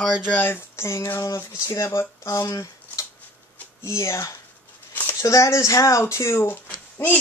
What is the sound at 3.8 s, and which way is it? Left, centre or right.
Speech, left.